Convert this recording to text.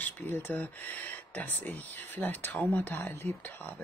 Spielte, dass ich vielleicht Traumata erlebt habe.